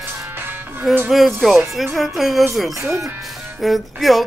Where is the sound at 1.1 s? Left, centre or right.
Centre.